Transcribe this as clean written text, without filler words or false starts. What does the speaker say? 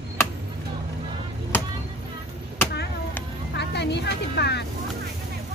ป้าเอาป้าจานนี้50 บาท